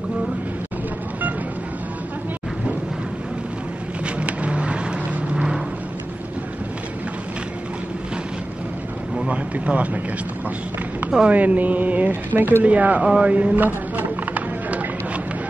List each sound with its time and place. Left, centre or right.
4.0 s vehicle: right
9.3 s boat: right
11.2 s music: right
12.4 s speech: right
12.6 s speech: right
13.1 s a sound: right